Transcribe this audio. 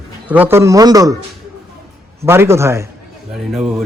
রতন মণ্ডল, বাড়ি কোথায়? বাড়ি নব।